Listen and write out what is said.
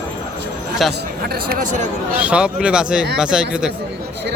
চাষ হাটের সেরা সেরা গরু। সবগুলো বাছাই বাছাইকৃত।